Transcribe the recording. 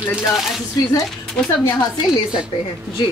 Accessories है वो सब यहाँ से ले सकते हैं। जी।